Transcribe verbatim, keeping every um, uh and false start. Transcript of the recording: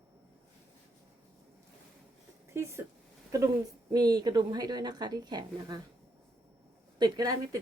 ที่กระดุมมีกระดุมให้ด้วยนะคะที่แขนนะคะ ติดก็ได้ไม่ติด